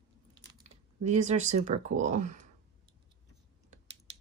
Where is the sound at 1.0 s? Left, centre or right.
Centre.